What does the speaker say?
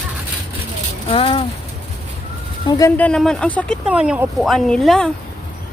Ah. Ang ganda naman. Ang sakit naman yung upuan nila.